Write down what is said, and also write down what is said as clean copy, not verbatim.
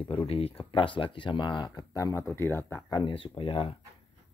Baru dikepras lagi sama ketam atau diratakan ya supaya.